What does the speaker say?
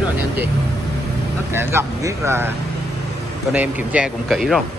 Rồi nha anh chị. Tất cả gầm viết là bên em kiểm tra cũng kỹ rồi.